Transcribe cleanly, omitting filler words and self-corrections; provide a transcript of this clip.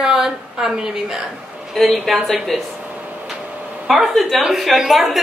On, I'm gonna be mad. And then you bounce like this. Martha Dump Truck. Martha.